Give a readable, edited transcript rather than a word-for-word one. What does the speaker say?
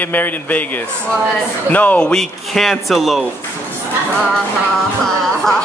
Get married in Vegas. What? No, we cantaloupe.